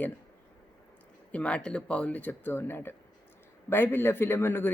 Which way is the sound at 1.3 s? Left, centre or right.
Centre.